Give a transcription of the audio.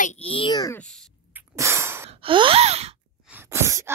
My ears.